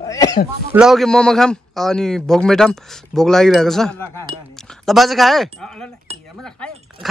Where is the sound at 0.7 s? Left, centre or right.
Centre.